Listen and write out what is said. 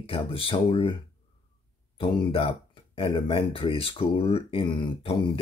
Of Seoul Dongdap Elementary School in